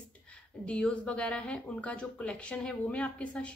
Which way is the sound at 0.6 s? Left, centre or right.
Centre.